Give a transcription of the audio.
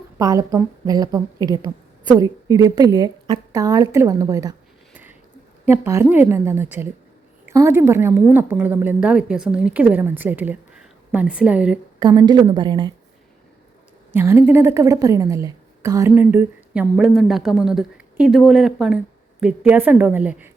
പാലപ്പം, വെള്ളപ്പം, idiyappam. Sorry, idiyappam ഇല്ലേ, ആ താളത്തിൽ വന്നു പോയതാ. ഞാൻ പറഞ്ഞു വരുന്നത് എന്താണെന്ന് വെച്ചാൽ, ആദ്യം പറഞ്ഞ ആ മൂന്നപ്പങ്ങൾ തമ്മിൽ എന്താ വ്യത്യാസം എന്ന് എനിക്കിതുവരെ മനസ്സിലായിട്ടില്ല. മനസ്സിലായൊരു കമൻറ്റിലൊന്ന് പറയണേ. ഞാനെന്തിനതൊക്കെ ഇവിടെ പറയണമെന്നല്ലേ? കാരണമുണ്ട്. നമ്മളിന്ന് ഉണ്ടാക്കാൻ പോകുന്നത് ഇതുപോലൊരപ്പാണ്. വ്യത്യാസം ഉണ്ടോന്നല്ലേ?